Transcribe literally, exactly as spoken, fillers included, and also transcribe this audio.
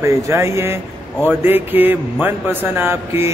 पे जाइए और देखिए मनपसंद आपकी।